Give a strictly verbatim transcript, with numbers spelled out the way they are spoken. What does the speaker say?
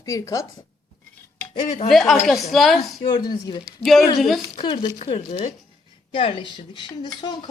Bir kat. Evet Ve arkadaşlar, gördüğünüz gibi. Gördünüz. Kırdık, kırdık, kırdık. Yerleştirdik. Şimdi son.